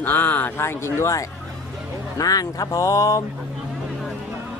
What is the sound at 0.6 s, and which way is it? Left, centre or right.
Speech, left.